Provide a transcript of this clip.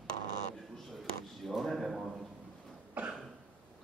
Abbiamo discusso in commissione, abbiamo.